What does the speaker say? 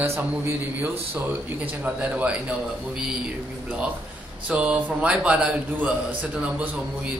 Some movie reviews, so you can check out that in our movie review blog. So from my part, I will do a certain numbers of movie.